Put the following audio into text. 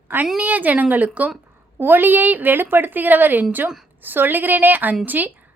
அந்நிய ஜனங்களுக்கும் ஒளியை வெளிப்படுத்துகிறவர் என்றும் சொல்லுகிறேனே அன்றி.